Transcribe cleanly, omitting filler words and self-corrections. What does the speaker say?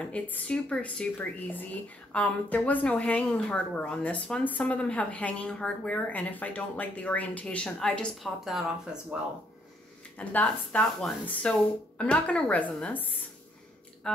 It's super, super easy. There was no hanging hardware on this one. Some of them have hanging hardware, and if I don't like the orientation, I just pop that off as well. And that's that one. So I'm not going to resin this.